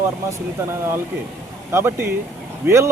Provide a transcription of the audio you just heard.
వర్మ, సునీత అనే వాళ్ళకి. కాబట్టి వీళ్ళు.